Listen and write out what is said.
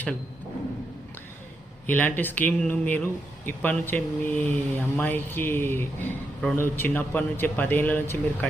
ఇలాంటి స్కీమ్ను మీరు ఇప్పటి నుంచే మీ అమ్మాయికి రెండు చిన్నప్పటి నుంచే 10 ఏళ్ళ నుంచి మీరు.